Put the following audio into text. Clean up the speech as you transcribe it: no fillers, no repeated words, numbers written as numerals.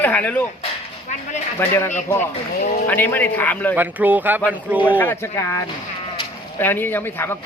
ฤหัสแล้วลูก วันพฤหัส วันเดียวกันกับพ่อ อันนี้ไม่ได้ถามเลย วันครูครับ วันครู วันข้าราชการ แต่อันนี้ยังไม่ถามว่า